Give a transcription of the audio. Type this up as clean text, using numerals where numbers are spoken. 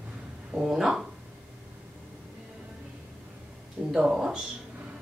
1, 2.